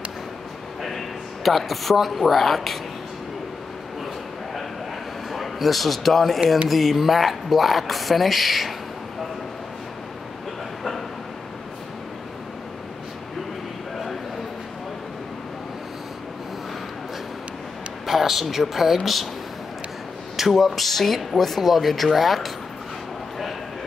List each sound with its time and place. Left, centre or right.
0.8 s speech: centre
5.3 s speech: centre
18.0 s a woman's voice: centre
20.3 s speech: centre